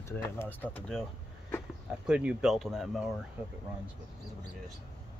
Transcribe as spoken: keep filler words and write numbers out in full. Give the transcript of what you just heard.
Today, a lot of stuff to do. I put a new belt on that mower. Hope it runs, but it is what it is.